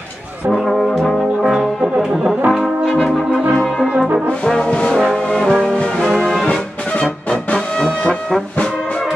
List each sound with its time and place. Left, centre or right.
0.5 s brass instrument: centre
4.8 s brass instrument: centre
5.8 s music: centre
6.1 s music: centre
6.4 s music: centre